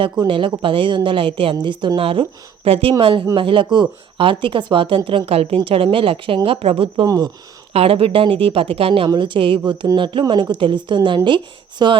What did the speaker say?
నెలకు 1500 అయితే అందిస్తున్నారు. ప్రతి మహిళకు ఆర్థిక స్వాతంత్రం కల్పించడమే లక్ష్యంగా ప్రభుత్వము ఆడబిడ్డ నిధి పథకాన్ని అమలు చేయబోతున్నట్లు మనకు తెలుస్తుందండి. సో.